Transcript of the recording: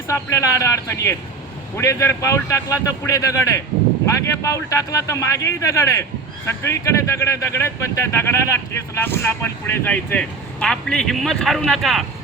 आपल्याला अडचणी आहेत. पुढे जर पाऊल टाकला तर पुढे दगड आहे, मागे पाऊल टाकला तर मागेही दगड आहे. सगळीकडे दगड दगड आहेत, पण त्या दगडाला ठेस लागून आपण पुढे जायचंय. आपली हिंमत हारू नका.